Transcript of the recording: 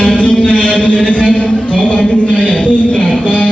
งามๆเลยนะครับ ขอความกรุณาอย่าเพิ่งกลับบ้า